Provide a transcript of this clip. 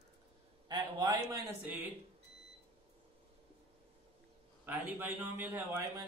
Y minus 8, पहली binomial है y।